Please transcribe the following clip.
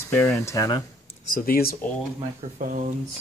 Spare antenna. So these old microphones.